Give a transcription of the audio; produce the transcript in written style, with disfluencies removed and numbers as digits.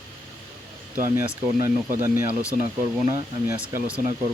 তো আমি আজকে অন্যান্য উপাদান নিয়ে আলোচনা করব না, আমি আজকে আলোচনা করব।